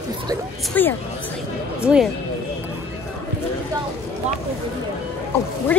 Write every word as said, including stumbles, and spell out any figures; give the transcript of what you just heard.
Zelia, Zelia. Walk over here. Oh, where